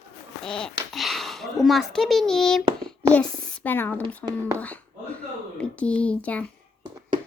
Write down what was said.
Bu maske benim. Yes, ben aldım sonunda. Bir giyeceğim.